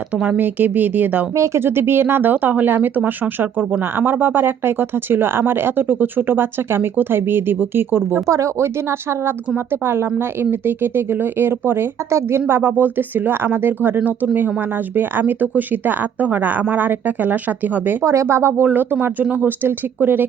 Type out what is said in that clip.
তোমার মেয়েকে বিয়ে দিয়ে দাও, মেয়েকে যদি বিয়ে না দাও তাহলে আমি তোমার সংসার করব না। আমার বাবার একটাই কথা ছিল, আমার এতটুকু ছোট বাচ্চাকে আমি কোথায় বিয়ে দিব, কি করব। পরে ওই দিন আর সারা রাত ঘুমাতে পারলাম না, এমনিতেই কেটে গেল। এরপরে রাত একদিন বাবা বলতেছিল আমাদের ঘরে নতুন মেহমান আসবে। আমি তো খুশিতে আত্মহারা, আমার আরেকটা খেলার সাথী হবে। পরে বাবা বলল তোমার জন্য হোস্টেল ঠিক করে।